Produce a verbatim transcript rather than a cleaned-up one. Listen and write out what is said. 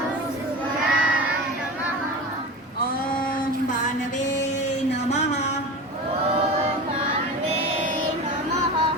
ઓમ ભાનવે નમઃ.